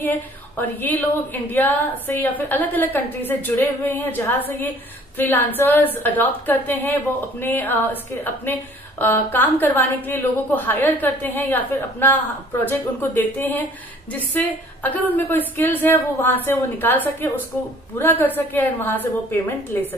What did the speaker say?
है और ये लोग इंडिया से या फिर अलग अलग कंट्री से जुड़े हुए हैं, जहां से ये फ्रीलांसर्स अडॉप्ट करते हैं, वो अपने काम करवाने के लिए लोगों को हायर करते हैं या फिर अपना प्रोजेक्ट उनको देते हैं, जिससे अगर उनमें कोई स्किल्स है वो वहां से वो निकाल सके, उसको पूरा कर सके और वहां से वो पेमेंट ले सके।